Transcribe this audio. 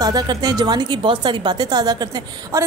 ताज़ा करते हैं, जवानी की बहुत सारी बातें ताज़ा करते हैं और।